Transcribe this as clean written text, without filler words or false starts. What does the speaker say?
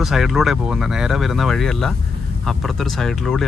സൈഡിലൂടെ പോകുന്നത്, നേരെ വരുന്ന വഴിയല്ല, അപ്പുറത്തൊരു സൈഡിലൂടെ.